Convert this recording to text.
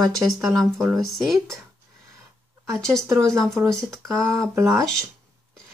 Acesta l-am folosit. Acest roz l-am folosit ca blush.